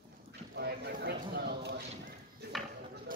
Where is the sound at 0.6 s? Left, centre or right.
Right.